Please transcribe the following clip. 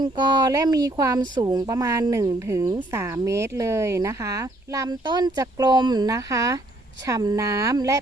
กอและมีความสูงประมาณ 1-3 เมตรเลยนะคะลำต้นจะกลมนะคะฉ่ำน้ำและ